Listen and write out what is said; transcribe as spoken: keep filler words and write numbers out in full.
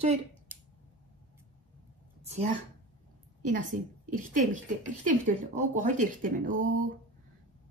хоёр. За. Энэ бас юм. Эрэгтэй эмэгтэй. Эрэгтэй эмэгтэй л. Өөгүй, хоёул эрэгтэй байна. Өө.